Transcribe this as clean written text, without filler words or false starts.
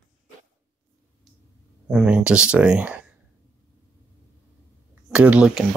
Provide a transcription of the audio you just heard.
I mean, just a good looking